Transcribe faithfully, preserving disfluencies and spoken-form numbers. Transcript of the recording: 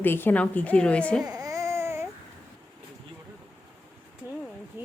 দেখে নাও কী কী রয়েছে। হুম।